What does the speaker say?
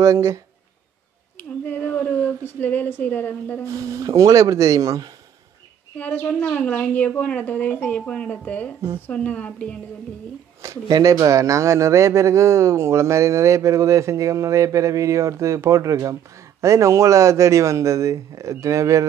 எங்கே? அது ஏதோ ஒரு ஆஃபீஸில் வேலை செய்கிறாரா? உங்களை எப்படி தெரியுமா? யாரோ சொன்னவங்களா இங்கே போன இடத்த உதவி செய்ய போன இடத்த சொன்னதான் அப்படின்னு சொல்லி. ஏன்னா இப்போ நாங்கள் நிறைய பேருக்கு உங்களை மாதிரி நிறைய பேருக்கு உதவி செஞ்சுக்கோம், நிறைய பேரை வீடியோ எடுத்து போட்டிருக்கோம். அதே என்ன உங்களை தேடி வந்தது? எத்தனை பேர்.